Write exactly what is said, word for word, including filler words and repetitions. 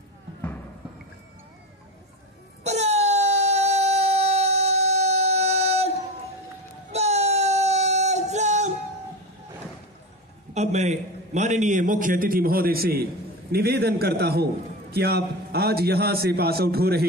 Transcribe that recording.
अब मैं माननीय मुख्य अतिथि महोदय से निवेदन करता हूं कि आप आज यहां से पास आउट हो रहे।